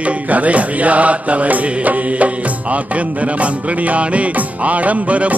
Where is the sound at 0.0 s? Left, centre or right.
Right.